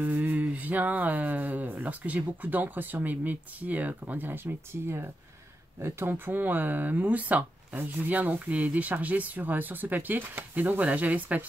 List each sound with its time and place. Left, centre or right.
0.0 s speech: right